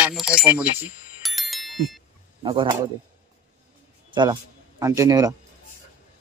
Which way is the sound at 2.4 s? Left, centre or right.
Centre.